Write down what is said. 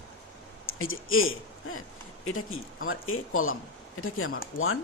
এই যে এ, হ্যাঁ, এটা কি আমার এ কলাম, এটা কি আমার 1।